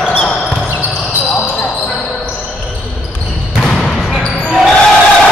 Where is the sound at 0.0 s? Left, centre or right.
Left.